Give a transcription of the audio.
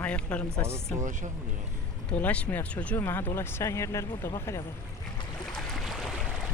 Ayaklarımız açılsın. Dolaşak mı ya? Dolaşmayak çocuğum, ha dolaşacağın yerler burada, bak hele bak.